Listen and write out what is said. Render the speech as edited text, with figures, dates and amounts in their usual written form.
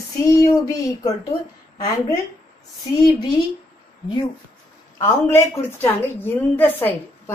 CUB equal to angle CBU. அவங்களே கொடுத்துட்டாங்க இந்த சைடு.